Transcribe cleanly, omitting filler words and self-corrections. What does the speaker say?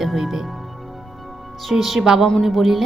হইবে। শ্রী শ্রী বাবামণি বলিলেন।